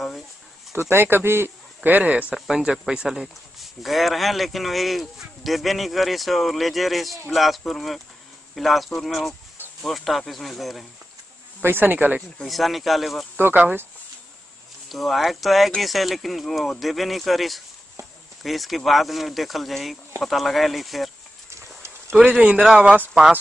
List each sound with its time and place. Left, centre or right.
0.7 s speech: right
1.8 s speech: right
2.3 s speech: centre
11.6 s speech: right
12.4 s speech: centre
13.6 s speech: right
14.9 s speech: centre
21.5 s horse: right
22.1 s speech: centre